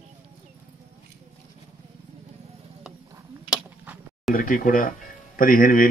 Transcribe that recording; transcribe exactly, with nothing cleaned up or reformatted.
అందరికీ కూడా పదిహేను వేలు.